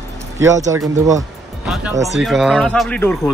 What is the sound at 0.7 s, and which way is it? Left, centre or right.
Speech, centre.